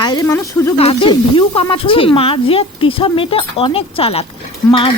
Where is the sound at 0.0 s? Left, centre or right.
Centre.